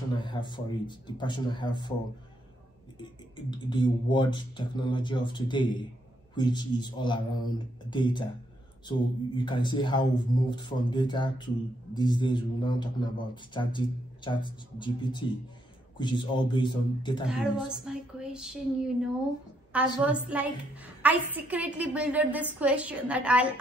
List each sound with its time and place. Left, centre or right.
0.2 s a man's voice: centre
3.0 s a man's voice: centre
17.3 s a woman's voice: centre